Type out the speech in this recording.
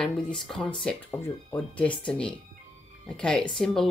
With this concept of your destiny. Okay, it